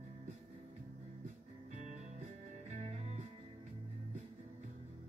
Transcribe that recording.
(no speech)